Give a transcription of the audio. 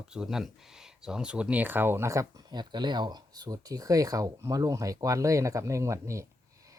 สูตรนั่น สองสูตรนี้เข้านะครับแอดก็เลยเอาสูตรที่เคยเข้ามาลงไห้กวนเลยนะครับ ในงวดนี้